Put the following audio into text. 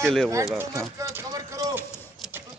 के लिए बोला था। कवर करो।